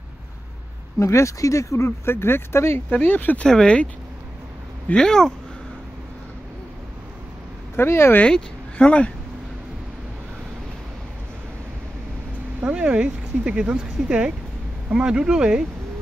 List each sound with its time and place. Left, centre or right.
0.9 s speech: left
2.9 s speech: centre
3.4 s speech: centre
7.7 s speech: left
8.2 s speech: centre
12.5 s speech: centre